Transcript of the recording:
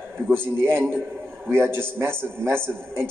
Because in the end, we are just massive, massive.